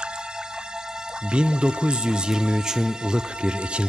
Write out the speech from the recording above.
1923'ün ılık bir Ekim.